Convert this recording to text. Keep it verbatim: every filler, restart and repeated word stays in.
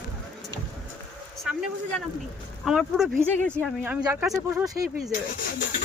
সামনে বসে যান আপনি। আমার পুরো ভিজে গেছি আমি, আমি যার কাছে বসবো সেই ভিজে যাবে।